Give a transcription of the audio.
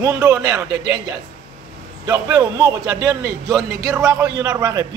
Wun dong wuneno the dangers dok bene wumoko caden ni joni girwako in arwaka i.